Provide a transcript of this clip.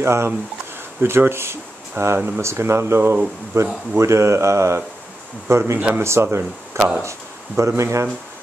ልጆች አመሰግናለሁ። ወደ በርሚንግሃም Southern College በርሚንግሃም።